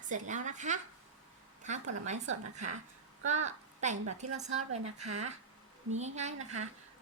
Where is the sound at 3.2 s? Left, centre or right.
Centre.